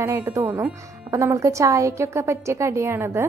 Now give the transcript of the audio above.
തോന്നും. അപ്പം നമ്മൾക്ക് ചായക്കൊക്കെ പറ്റിയ കടിയാണിത്.